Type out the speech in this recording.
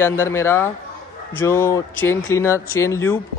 अंदर मेरा जो chain cleaner, chain lube.